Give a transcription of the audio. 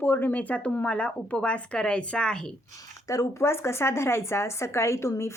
पौर्णिमेचा तुम्हाला उपवास करायचा आहे. तर उपवास कसा धरायचा? सकाळी तुम्ही